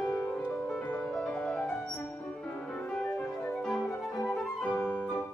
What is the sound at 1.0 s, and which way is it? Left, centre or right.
Music, centre.